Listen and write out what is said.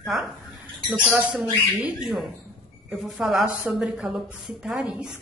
Tá? No próximo vídeo, eu vou falar sobre calopsita arisca.